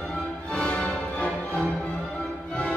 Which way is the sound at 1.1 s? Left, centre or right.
Left.